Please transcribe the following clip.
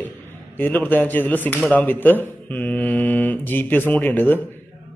ഇതിന്റെ പ്രത്യേകത വെച്ചാൽ ഇതിൽ സിം ഇടാൻ വിത്ത് GPS-ഉം കൂടിയുണ്ട്. ഇത്.